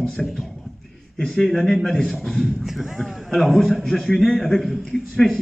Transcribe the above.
En septembre. Et c'est l'année de ma naissance. Alors, je suis né avec le